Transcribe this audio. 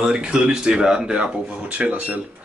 Noget af det kedeligste i verden, det er at bo på hoteller selv.